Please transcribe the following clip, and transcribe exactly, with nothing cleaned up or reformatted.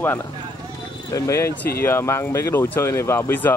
Các bạn ạ. Đây mấy anh chị mang mấy cái đồ chơi này vào bây giờ.